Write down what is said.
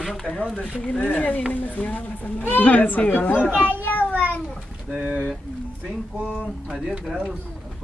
El cañón de Ya viene la señora abrazando. Sí, ¿verdad? De 5 a 10 grados.